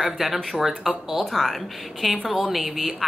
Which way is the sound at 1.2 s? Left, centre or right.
Centre.